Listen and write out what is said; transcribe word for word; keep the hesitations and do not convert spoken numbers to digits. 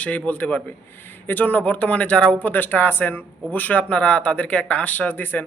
সেই বলতে পারবে। এজন্য বর্তমানে যারা উপদেষ্টা আছেন, অবশ্যই আপনারা তাদেরকে একটা আশ্বাস দিচ্ছেন।